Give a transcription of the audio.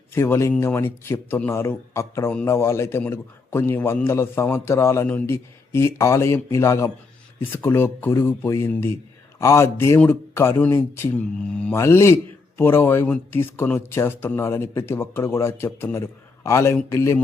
శివలింగం అని చెప్తున్నారు. అక్కడ ఉన్న వాళ్ళైతే మనకు కొన్ని వందల సంవత్సరాల నుండి ఈ ఆలయం ఇలాగ ఇసుకలో కొరిగిపోయింది. ఆ దేవుడు కరుణించి మళ్ళీ పూర్వవైభవం తీసుకొని వచ్చేస్తున్నాడని ప్రతి ఒక్కరు కూడా చెప్తున్నారు. ఆలయం వెళ్ళే.